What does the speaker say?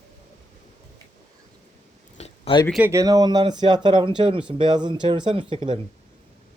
Aybike, gene onların siyah tarafını çevirmişsin. Beyazını çevirsen üsttekilerini.